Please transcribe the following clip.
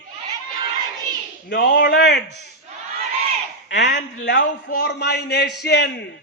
Knowledge and love for my nation.